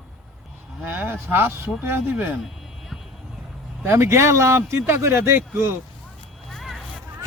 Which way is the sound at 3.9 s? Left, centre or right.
Right.